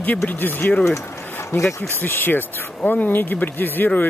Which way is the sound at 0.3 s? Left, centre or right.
Left.